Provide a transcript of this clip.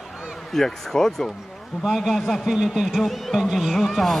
Jak schodzą. Uwaga, za chwilę ten rzut będzie zrzucał.